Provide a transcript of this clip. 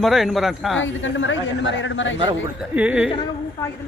ಮರ, ಹೆಣ್ಣು ಮರ ಅಂತ. ಇದು ಗಂಡು ಮರ, ಇದು ಹೆಣ್ಣು ಮರ, ಎರಡು ಮರ ಇದೆ. ಚೆನ್ನಾಗಿ ಹೂ ಕಾಯಿ.